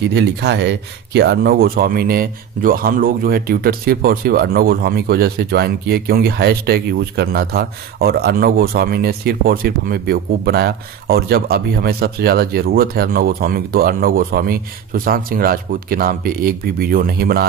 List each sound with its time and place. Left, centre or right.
0.1 s speech: right